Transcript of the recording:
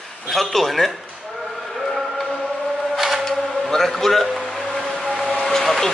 نحطوه هنا ونركبوا له باش نحطوه.